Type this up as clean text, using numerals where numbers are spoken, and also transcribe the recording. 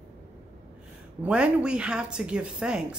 When we have to give thanks,